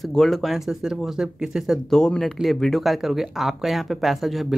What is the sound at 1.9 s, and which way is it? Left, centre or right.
Speech, centre.